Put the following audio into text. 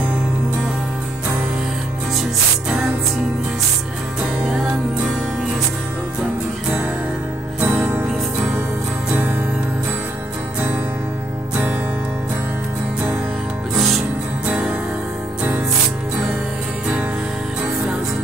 Anymore. Just emptiness and memories of what we had before. But you went away, found